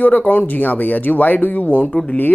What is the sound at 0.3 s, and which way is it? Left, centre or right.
Speech, left.